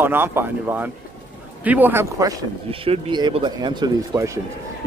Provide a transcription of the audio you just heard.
Oh, no, I'm fine, Yvonne. People have questions. You should be able to answer these questions.